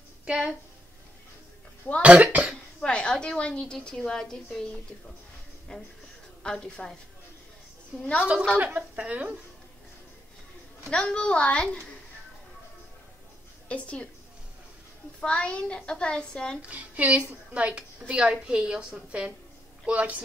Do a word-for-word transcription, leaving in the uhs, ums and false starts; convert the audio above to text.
Go. One. Right, I'll do one, you do two, I'll do three, you do four. And I'll do five. Number Stop looking at my phone. Number one is to find a person who is like V I P or something, or like.